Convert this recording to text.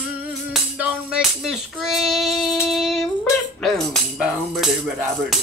Don't make me scream.